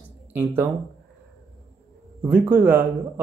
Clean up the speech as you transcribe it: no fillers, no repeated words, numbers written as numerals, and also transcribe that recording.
Então, vinculado.